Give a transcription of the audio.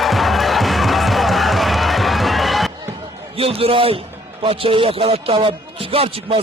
Yıldıray paçayı yakalattı ama çıkar çıkmaz.